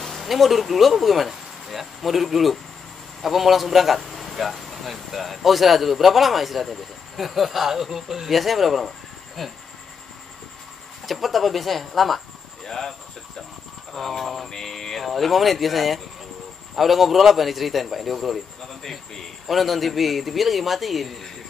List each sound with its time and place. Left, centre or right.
0.0 s speech: centre
11.1 s speech: centre
12.6 s speech: centre
13.9 s speech: centre
14.5 s a sound: centre
15.0 s speech: centre